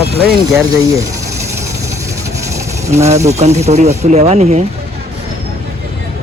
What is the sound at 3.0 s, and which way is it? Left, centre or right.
Speech, centre.